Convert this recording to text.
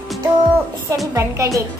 तो इसे अभी बंद कर देती।